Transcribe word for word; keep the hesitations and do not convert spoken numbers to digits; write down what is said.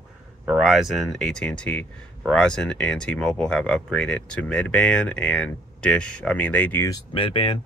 Verizon, A T and T. Verizon and T-Mobile have upgraded to mid-band, and Dish, I mean, they'd used mid-band.